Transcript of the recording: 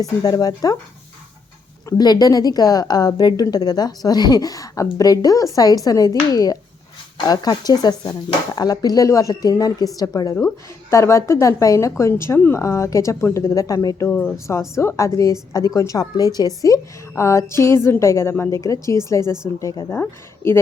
చేసిన తర్వాత బ్రెడ్ అనేది బ్రెడ్ ఉంటుంది కదా, సారీ, ఆ బ్రెడ్ సైడ్స్ అనేది కట్ చేసేస్తానమాట. అలా పిల్లలు అట్లా తినడానికి ఇష్టపడరు. తర్వాత దానిపైన కొంచెం కెచప్ ఉంటుంది కదా, టమాటో సాసు, అది వేసి అది కొంచెం అప్లై చేసి, చీజ్ ఉంటాయి కదా మన దగ్గర, చీజ్ స్లైసెస్ ఉంటాయి కదా, ఇది.